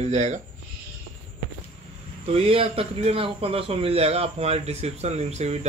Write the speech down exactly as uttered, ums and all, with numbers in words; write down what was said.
मिल जाएगा। तो ये तकरीबन आपको पंद्रह सौ मिल जाएगा। आप हमारे डिस्क्रिप्शन लिंक से भी।